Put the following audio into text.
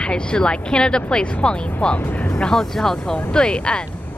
还是来 Canada Place 晃一晃，然后只好从对岸。